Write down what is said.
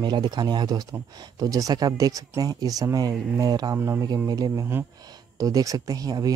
मेला दिखाने आया हूँ दोस्तों। तो जैसा कि आप देख सकते हैं इस समय मैं रामनवमी के मेले में हूँ। तो देख सकते हैं अभी।